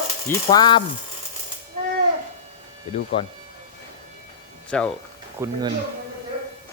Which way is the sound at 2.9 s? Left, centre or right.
Left.